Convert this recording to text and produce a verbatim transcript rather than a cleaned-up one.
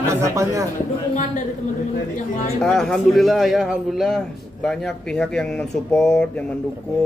Tanggapannya? Dukungan dari teman-teman yang lain. Alhamdulillah ya, alhamdulillah banyak pihak yang mensupport, yang mendukung.